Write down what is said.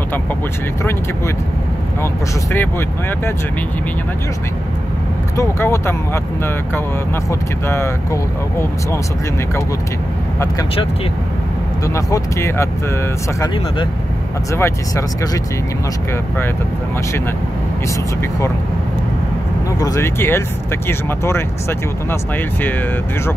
Там побольше электроники будет, он пошустрее будет, но и опять же менее надежный. Кто у кого там от Находки до Омса длинные колготки, от Камчатки до Находки, от Сахалина, да? Отзывайтесь, расскажите немножко про этот машина Isuzu Bighorn. Ну, грузовики Эльф, такие же моторы. Кстати, вот у нас на Эльфе движок.